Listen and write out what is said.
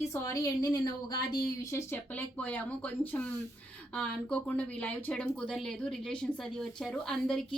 Sorry అండి, నిన్న Ugadi wishes చెప్పలేకపోయాము. కొంచెం అనుకోకుండా లైవ్ చేయడం కుదరలేదు. రిలేషన్స్ అది వచ్చారు. అందరికీ.